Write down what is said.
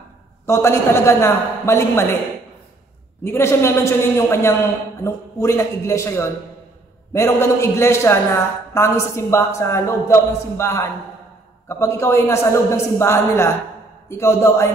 Totally talaga na maling-mali. Hindi ko na siya mentionin yung kanyang anong uri ng iglesia yon. Merong ganong iglesia na tangi sa loob daw ng simbahan. Kapag ikaw ay nasa loob ng simbahan nila, ikaw daw ay